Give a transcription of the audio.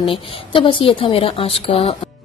तो बस ये था मेरा आज का।